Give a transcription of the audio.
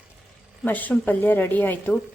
Mushroom ಪಲ್ಯ ready ಆಯಿತು.